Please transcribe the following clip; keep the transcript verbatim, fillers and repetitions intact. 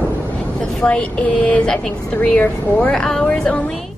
The flight is, I think, three or four hours only.